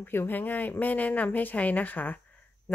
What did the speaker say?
ผิวแพ้ง่ายไม่แนะนำให้ใช้นะคะ